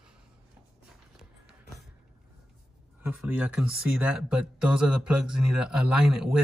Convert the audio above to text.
Hopefully y'all can see that, but those are the plugs you need to align it with.